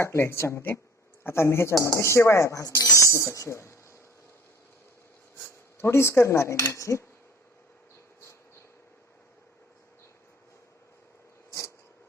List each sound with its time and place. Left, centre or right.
0.0 s speech: left
5.7 s speech: left